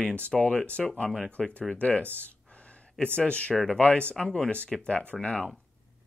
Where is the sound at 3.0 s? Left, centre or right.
Left.